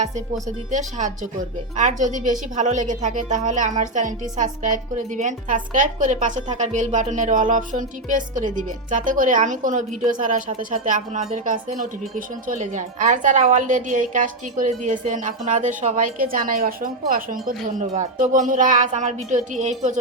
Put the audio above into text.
কাছে পৌঁছে দিতে সাহায্য করবে। আর যদি বেশি ভালো লেগে থাকে তাহলে আমার চ্যানেলটি সাবস্ক্রাইব করে দিবেন। সাবস্ক্রাইব করে পাশে থাকা বেল বাটনের অল অপশনটি প্রেস করে দিবেন, যাতে করে আমি কোনো ভিডিও ছাড়ার সাথে সাথে আপনাদের কাছে নোটিফিকেশন চলে যায়। আর যারা অলরেডি এই কাজটি করে দিয়েছেন আপনাদের সবাইকে জানাই অসংখ্য অসংখ্য ধন্যবাদ। তো বন্ধুরা, আজ আমার ভিডিওটি এই পর্যন্ত।